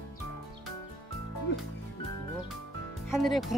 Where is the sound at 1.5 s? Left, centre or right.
Left.